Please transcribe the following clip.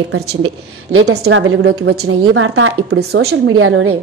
ఏర్పరిచింది. లేటెస్ట్ గా వెలుగులోకి వచ్చిన ఈ వార్త ఇప్పుడు సోషల్ మీడియాలోనే.